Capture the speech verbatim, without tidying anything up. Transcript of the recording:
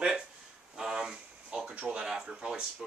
Bit. Um, I'll control that after. Probably.